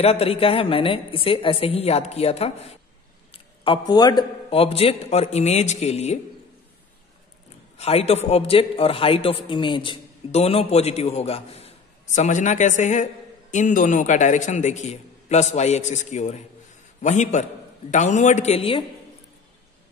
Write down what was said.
मेरा तरीका है, मैंने इसे ऐसे ही याद किया था। अपवर्ड ऑब्जेक्ट और इमेज के लिए height of object और height of image दोनों पॉजिटिव होगा। समझना कैसे है, इन दोनों का डायरेक्शन देखिए plus Y axis की ओर है। वहीं पर डाउनवर्ड के लिए।